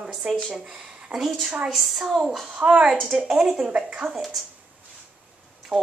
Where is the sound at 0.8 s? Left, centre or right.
Centre.